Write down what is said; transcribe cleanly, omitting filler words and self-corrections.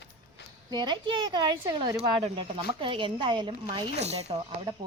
വെറൈറ്റിയായ കാഴ്ചകൾ ഒരുപാടുണ്ട് കേട്ടോ. നമുക്ക് എന്തായാലും മയിലുണ്ട് കേട്ടോ, അവിടെ.